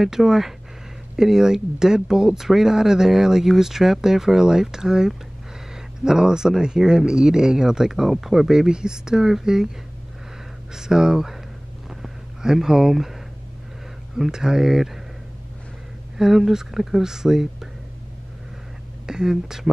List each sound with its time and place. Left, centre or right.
0.0 s speech: centre
10.7 s speech: centre
11.9 s a sound: centre
14.1 s speech: centre
16.2 s speech: centre
19.0 s speech: centre